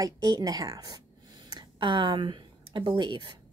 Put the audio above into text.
8.5, I believe.